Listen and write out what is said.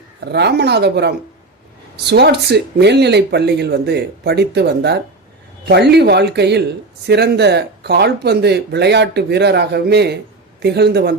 ராமநாதபுரம் சுவாட்ஸ் மேல்நிலைப் பள்ளியில் படித்து வந்தார். பள்ளி வாழ்க்கையில் சிறந்த கால்பந்து விளையாட்டு வீரராகவுமே திகழ்ந்து வந்தார்.